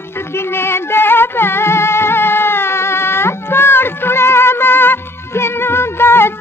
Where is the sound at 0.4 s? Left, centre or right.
Left.